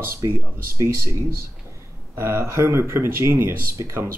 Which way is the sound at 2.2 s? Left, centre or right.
Right.